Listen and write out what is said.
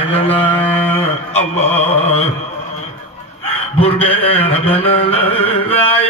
Illallah Allah. Buur be rabbana la.